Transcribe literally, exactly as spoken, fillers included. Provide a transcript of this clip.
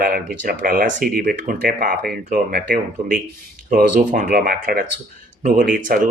చూడాలనిపించినప్పుడల్లా CD పెట్టుకుంటే పాప ఇంట్లో ఉన్నట్టే ఉంటుంది. రోజూ ఫోన్లో మాట్లాడచ్చు. నువ్వు నీ చదువు.